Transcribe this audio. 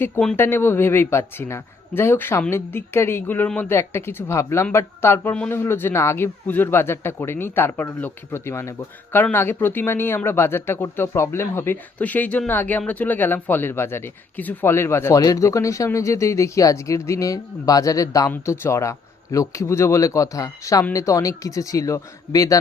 কোনটা নেব ভেবেই পাচ্ছি না। যাই হোক, সামনের দিককার এইগুলোর মধ্যে একটা কিছু ভাবলাম, বাট তারপর মনে হলো যে না, আগে পুজোর বাজারটা করে নিই, তারপর লক্ষ্মী প্রতিমা নেব। কারণ আগে প্রতিমা নিয়ে আমরা বাজারটা করতেও প্রবলেম হবে। তো সেই জন্য আগে আমরা চলে গেলাম ফলের বাজারে, কিছু ফলের বাজার। ফলের দোকানের সামনে যেতেই দেখি আজকের দিনে বাজারের দাম তো চড়া, লক্ষ্মী পুজো বলে কথা, সামনে তো অনেক কিছু ছিল, বেদানা।